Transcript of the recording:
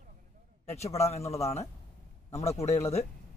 രക്ഷപ്പെടാം എന്നുള്ളതാണ്. നമ്മുടെ കൂടെയുള്ളത്.